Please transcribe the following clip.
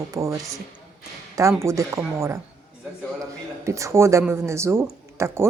Поверсі. Там буде комора. Під сходами внизу також.